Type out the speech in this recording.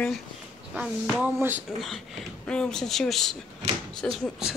Room. My mom was in my room since she was since.